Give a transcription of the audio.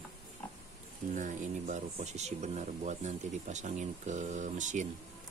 Nah, ini baru posisi benar buat nanti dipasangin ke mesin.